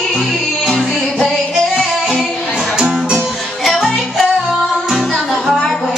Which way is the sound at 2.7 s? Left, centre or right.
Centre.